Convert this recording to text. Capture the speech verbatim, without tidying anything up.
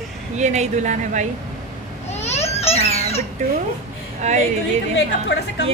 ये नई दुल्हन है भाई। हाँ बिट्टू, अरे मेकअप थोड़ा सा कम।